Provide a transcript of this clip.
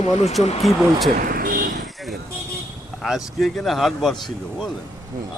মানুষজন কি বলছেন? আজকে এখানে হাট বার ছিল, বুঝলেন।